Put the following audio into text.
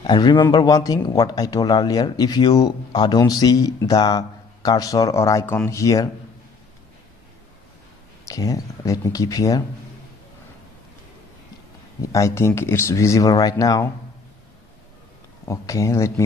And remember one thing what I told earlier, if you don't see the cursor or icon here, okay, let me keep here. I think it's visible right now. Okay, let me